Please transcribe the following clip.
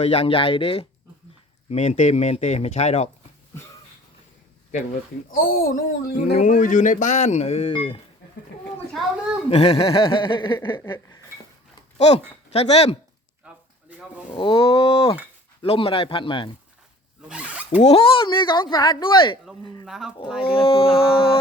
อย่างใหญ่ดิ เมนเตเมนเตไม่ใช่ดอก แต่มาถึงโอ้นู่นอยู่ใน หนูอยู่ในบ้านเออ โอ้เมื่อเช้าลืม โอ้ช่างเซม ครับสวัสดีครับผม โอ้ลมอะไรพัดมานี่ ลม โอ้โหมีของฝากด้วย ลมหนาวปลายเดือนตุลา